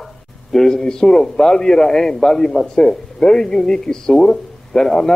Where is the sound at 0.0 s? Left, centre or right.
Centre.